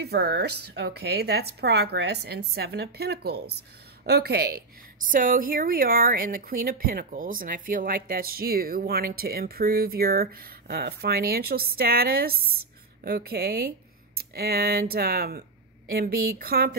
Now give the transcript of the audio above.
Reversed. Okay, that's progress, and Seven of Pentacles. Okay, so here we are in the Queen of Pentacles, and I feel like that's you wanting to improve your financial status, okay, and be